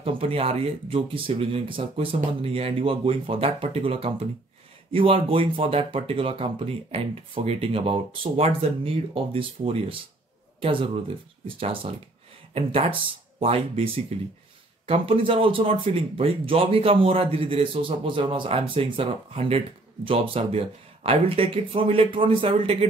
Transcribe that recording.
Company आ रही है जो कि सिविल इंजीनियरिंग के साथ कोई संबंध नहीं है, and you are going for that particular company, you are going for that particular company and forgetting about, so what's the need of this 4 years? क्या जरूरत है इस 4 साल की? And that's why basically companies are also not feeling, भाई job ही कम हो रहा है धीरे धीरे। So suppose I am saying sir 100 jobs are there, I will take it from electronics, I will take it.